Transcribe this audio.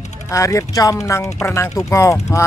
រៀបចំនិងប្រណាំងទូកង។